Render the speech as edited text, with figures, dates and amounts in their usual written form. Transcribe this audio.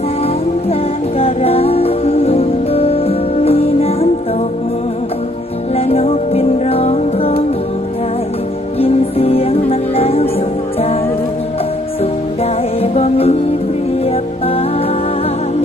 นเกินกระไร มีน้ำตก และนกบินร้องก้องไพร ยินเสียงมันแล้วสุขใจ สุขใดบ่มีเปรียบปาน